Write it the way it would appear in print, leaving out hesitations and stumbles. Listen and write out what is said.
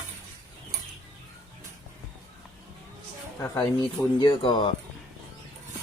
ถ้าใครมีทุนเยอะก็